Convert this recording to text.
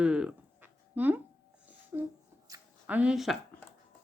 Anisa.